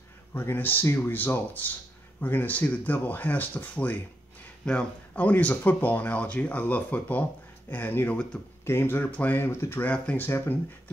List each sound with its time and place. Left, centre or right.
0.3 s speech: left
9.8 s speech: centre
10.2 s speech: left